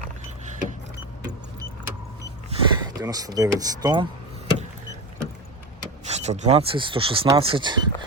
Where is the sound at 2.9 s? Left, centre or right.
Centre.